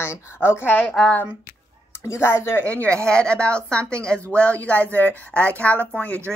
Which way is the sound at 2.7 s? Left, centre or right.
Left.